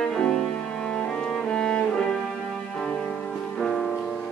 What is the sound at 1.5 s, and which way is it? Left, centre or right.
Cello, centre.